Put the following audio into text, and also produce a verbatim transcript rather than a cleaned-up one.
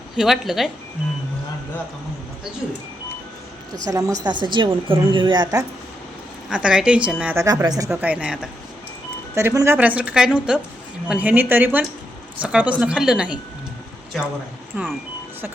हे वाटलं काय? हम्म, मग आणलं आता, म्हणून आता जेवूया. तर चला, मस्त असं जेवण करून घेऊया आता. आता काय टेन्शन नाही, आता घाबरायसारखं काय नाही आता. तरी पण घाबरायसारखं काय नव्हतं, पण ह्यांनी तरी पण सकाळपासून खाल्लं नाही. हम्म, चहावर आहे. हां. सकाळ.